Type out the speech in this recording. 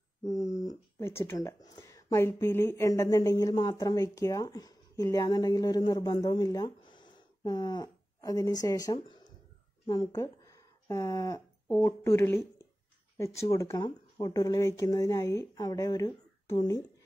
വെച്ചിട്ടുണ്ട്. മയിൽപ്പീലി ഉണ്ടെന്നുണ്ടെങ്കിൽ മാത്രം വയ്ക്കുക, ഇല്ലയെന്നുണ്ടെങ്കിൽ ഒരു നിർബന്ധവുമില്ല. അതിന് ശേഷം നമുക്ക് ഓട്ടുരുളി വെച്ച് കൊടുക്കണം. ഓട്ടുരുളി വയ്ക്കുന്നതിനായി അവിടെ ഒരു തുണി.